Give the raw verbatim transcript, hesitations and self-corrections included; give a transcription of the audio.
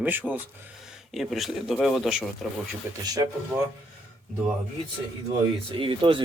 Перемішувалось. І прийшли до виводу, що треба вчепити ще по два, два віці і два віці. І відтоді.